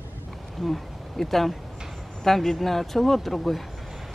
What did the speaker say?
И там видно оцелот другой.